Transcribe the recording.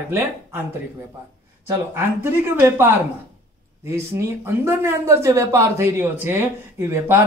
એટલે આંતરિક વેપાર. ચાલો, આંતરિક વેપારમાં દેશની અંદર ને અંદર જે વેપાર થઈ રહ્યો છે એ વેપાર.